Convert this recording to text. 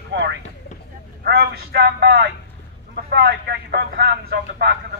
Quarry. Pros, stand by. Number 5, get your both hands on the back of the